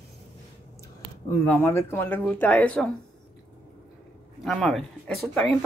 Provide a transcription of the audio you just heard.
Vamos a ver cómo les gusta eso. Vamos a ver. Eso está bien.